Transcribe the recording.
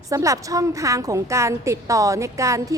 สำหรับช่องทางของการติดต่อในการที่